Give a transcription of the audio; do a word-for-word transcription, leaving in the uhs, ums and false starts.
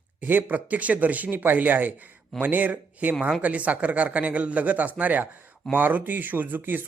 हे प्रत्यक्षदर्शींनी पाहिले आहे. मनेर हे महांकाली साखर कारखान्यालगत असणाऱ्या मारुती सुझुकी.